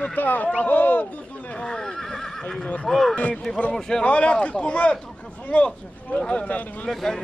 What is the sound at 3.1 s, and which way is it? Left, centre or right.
Speech, left.